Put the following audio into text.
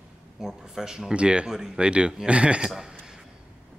more professional than a hoodie. They do. You know, so.